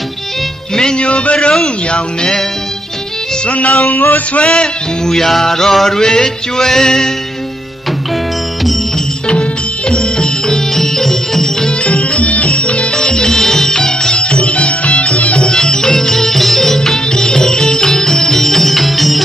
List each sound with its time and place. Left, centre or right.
0.9 s a man's voice: left
1.9 s a man's voice: centre
3.4 s music: left
3.8 s music: left
4.5 s music: centre
9.3 s music: left; by 11.5 s centre
11.8 s music: left
12.9 s music: centre
14.1 s music: left
15.5 s music: centre